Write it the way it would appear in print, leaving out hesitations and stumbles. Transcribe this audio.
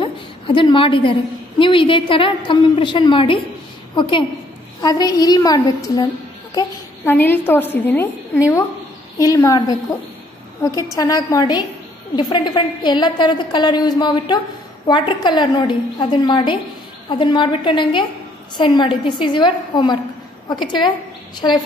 ಅದನ್ನು ಮಾಡಿದ್ದಾರೆ. ನೀವು ಇದೇ ಥರ ತಮ್ಮ ಇಂಪ್ರೆಷನ್ ಮಾಡಿ. ಓಕೆ, ಆದರೆ ಇಲ್ಲಿ ಮಾಡಬೇಕು ಚಿಲ್ಡ್ರನ್. ಓಕೆ, ನಾನು ಇಲ್ಲಿ ತೋರಿಸಿದ್ದೀನಿ, ನೀವು ಇಲ್ಲಿ ಮಾಡಬೇಕು. ಓಕೆ, ಚೆನ್ನಾಗಿ ಮಾಡಿ. ಡಿಫ್ರೆಂಟ್ ಡಿಫ್ರೆಂಟ್ ಎಲ್ಲ ಥರದ ಕಲರ್ ಯೂಸ್ ಮಾಡಿಬಿಟ್ಟು ವಾಟರ್ ಕಲರ್ ನೋಡಿ ಅದನ್ನು ಮಾಡಿ. ಅದನ್ನು ಮಾಡಿಬಿಟ್ಟು ನನಗೆ ಸೆಂಡ್ ಮಾಡಿ. This is your homework. Okay children, shall I?